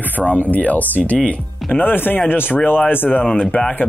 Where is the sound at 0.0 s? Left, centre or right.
Left.